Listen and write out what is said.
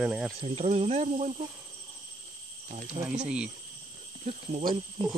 यार सेंटर में हो ना यार मोबाइल को। हाँ, अभी सही है। फिर मोबाइल।